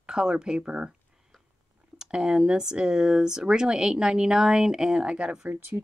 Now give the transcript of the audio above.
color paper. And this is originally $8.99, and I got it for